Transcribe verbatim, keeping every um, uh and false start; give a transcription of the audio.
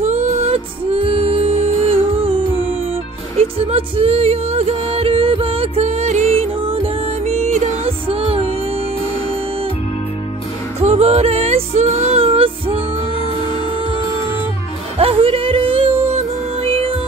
ついつも強がるばかりの涙さえこぼれそうさ、溢れる想いを。